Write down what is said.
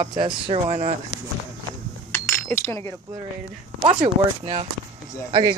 Test, sure, why not? It's gonna get obliterated. Watch it work now. Exactly. Okay.